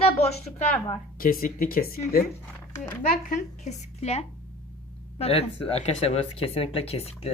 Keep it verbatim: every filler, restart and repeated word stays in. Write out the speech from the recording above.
Boşluklar var. Kesikli kesikli. Bakın, kesikli. Bakın. Evet arkadaşlar, burası kesinlikle kesikli.